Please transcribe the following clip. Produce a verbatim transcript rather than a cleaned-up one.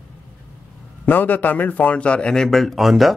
Now the Tamil fonts are enabled on the